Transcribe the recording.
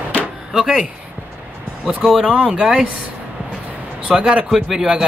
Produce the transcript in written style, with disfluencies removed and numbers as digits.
Okay, what's going on, guys? So I got a quick video I got.